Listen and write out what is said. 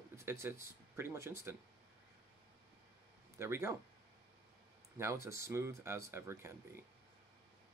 It's pretty much instant. There we go. Now it's as smooth as ever can be.